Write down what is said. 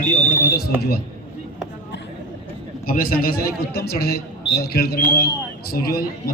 आपण पाहतो सोजवल, आपल्या संघाचा एक उत्तम चढाई खेळ करणारा सोजवल.